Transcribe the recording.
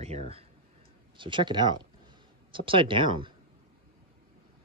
Here. So check it out. It's upside down.